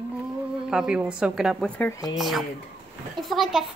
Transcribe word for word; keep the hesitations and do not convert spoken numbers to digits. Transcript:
Poppy will soak it up with her head. It's like a